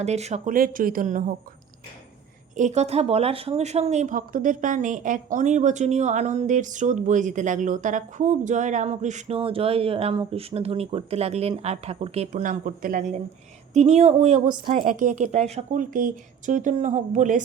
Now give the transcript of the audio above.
সকলের চৈতন্য হোক। এ কথা বলার সঙ্গে সঙ্গেই ভক্তদের প্রাণে এক অনির্বচনীয় আনন্দের স্রোত বয়ে যেতে লাগলো। তারা খুব জয় রামকৃষ্ণ, জয় রামকৃষ্ণ ধ্বনি করতে লাগলেন আর ঠাকুরকে প্রণাম করতে লাগলেন। তিনিও ওই অবস্থায় একে একে প্রায় সকলকেই চৈতন্য হোক বলে।